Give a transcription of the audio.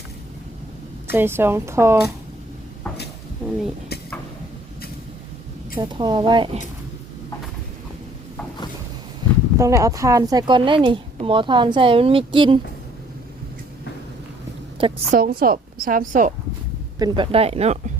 ใส่สองทอ อันนี้ จะทอไว้ ต้องได้เอาทานใส่ก่อนได้นี่หมอทานใส่มันมีกิน จากสองศพสามศพ เป็นไปได้เนาะ